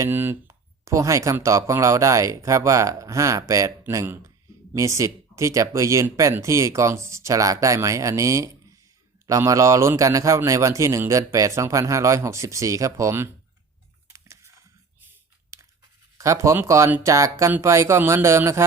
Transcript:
นผู้ให้คำตอบของเราได้ครับว่า 581 มีสิทธิ์ที่จะไปยืนแป้นที่กองฉลากได้ไหม อันนี้ เรามารอลุ้นกันนะครับในวันที่ 1 เดือน 8 2564 ครับผม ครับผมก่อนจากกันไปก็เหมือนเดิมนะครับ